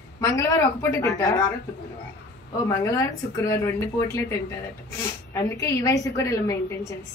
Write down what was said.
మంగళవారం ఒక పూట తింటా? ఓ మంగళవారం శుక్రవారం రెండు పూటలే తింటారట. అందుకే ఈ వయసుకు కూడా ఇలా మెయింటైన్ చేస్తారు.